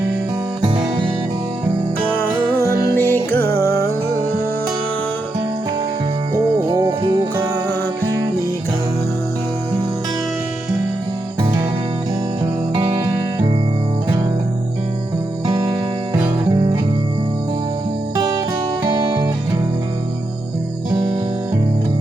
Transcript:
กรรณิกา โอ้ครูกรรณิกา